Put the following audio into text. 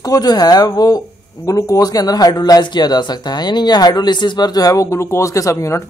को जो है वो ग्लूकोज के अंदर हाइड्रोलाइज किया जा सकता है, यानी ये हाइड्रोलिसिस पर जो है वो ग्लूकोज के सब यूनिट।